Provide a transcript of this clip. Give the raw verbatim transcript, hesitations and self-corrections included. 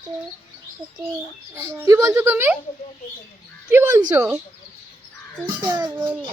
কি বলছো তুমি? কি বলছো?